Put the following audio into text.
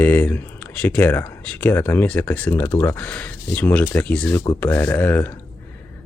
Siekiera. Siekiera, tam jest jakaś sygnatura. Być może to jakiś zwykły PRL.